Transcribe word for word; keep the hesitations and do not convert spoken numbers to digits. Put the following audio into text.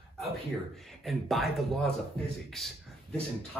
Up here, and by the laws of physics, this entire